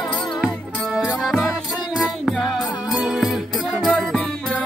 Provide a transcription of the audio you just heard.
Ой, младше меня.